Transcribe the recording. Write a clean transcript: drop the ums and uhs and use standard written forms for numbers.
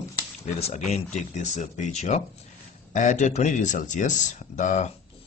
Let us again take this page here. At 20 degrees Celsius, the